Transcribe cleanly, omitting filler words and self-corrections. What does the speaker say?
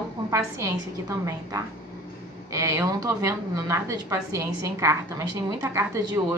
Com paciência aqui também, tá? Eu não tô vendo nada de paciência em carta, mas tem muita carta de ouro.